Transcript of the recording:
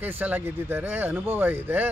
ಸಲ ಗೆದ್ದಿದ್ದಾರೆ, ಅನುಭವ ಇದೆ.